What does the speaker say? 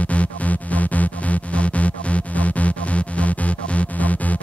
(no speech)